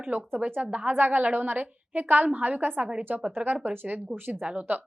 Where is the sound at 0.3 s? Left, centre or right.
Right.